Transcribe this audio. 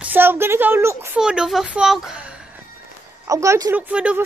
So I'm going to go look for another frog. I'm going to look for another